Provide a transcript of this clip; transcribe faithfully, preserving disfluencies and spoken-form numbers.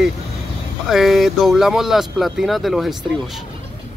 Eh, doblamos las platinas de los estribos.